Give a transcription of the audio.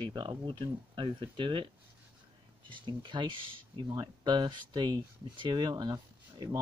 But I wouldn't overdo it, just in case you might burst the material and it might.